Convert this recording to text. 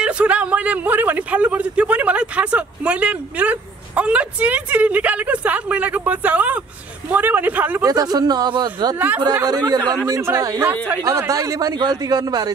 मेरो छोरा मैले मऱ्यो भने फाल्नुपर्छ, त्यो पनि मलाई थाहा छ। मैले मेरो अङ्ग चिरी चिरी निकालेको 7 महिनाको बच्चा हो, मऱ्यो भने फाल्नुपर्छ। यता सुन्नु, अब जति कुरा गरे यो लम्बिन्छ होइन। अब दाइले पनि गल्ती गर्नु भएको।